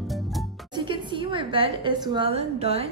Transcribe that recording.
As you can see, my bed is well and done.